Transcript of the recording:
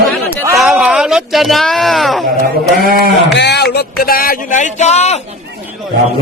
ตามหารจนา แล้วรจนาอยู่ไหนจ้า ครับ